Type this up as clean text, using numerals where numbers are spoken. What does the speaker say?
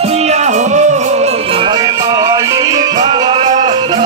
किया हो। घरे।